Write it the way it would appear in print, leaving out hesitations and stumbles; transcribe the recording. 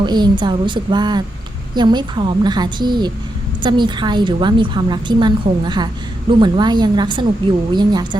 เองจะรู้สึกว่า ยังไม่พร้อมนะคะที่จะมีใครหรือว่ามีความรักที่มั่นคงนะคะ ดูเหมือนว่ายังรักสนุกอยู่ยังอยากจะ